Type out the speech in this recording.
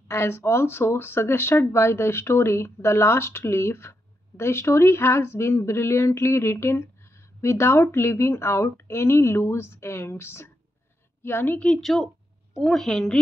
As also suggested by the story The Last Leaf, the story has been brilliantly written without leaving out any loose ends. यानी कि जो O Henry.